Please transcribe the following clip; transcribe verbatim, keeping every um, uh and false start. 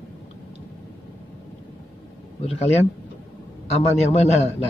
Menurut kalian aman yang mana? Nah,